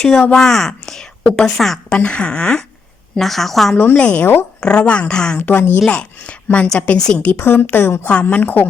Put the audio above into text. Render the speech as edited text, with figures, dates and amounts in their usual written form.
ชื่อว่าอุปสรรคปัญหา นะคะ ความล้มเหลวระหว่างทางตัวนี้แหละ มันจะเป็นสิ่งที่เพิ่มเติมความมั่นคง